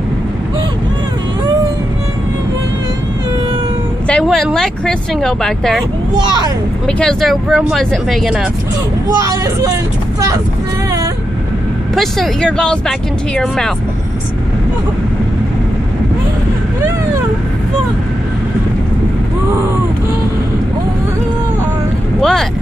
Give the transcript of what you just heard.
They wouldn't let Kristen go back there. Why? Because their room wasn't big enough. Why is it disgusting? Push your galls back into your mouth. What?